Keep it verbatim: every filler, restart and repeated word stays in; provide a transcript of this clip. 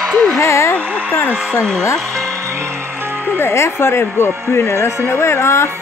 Too hair, I can't sing that. Look at the effort I've got to put into this, and it went off.